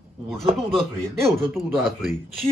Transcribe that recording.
50度的水，60度的水，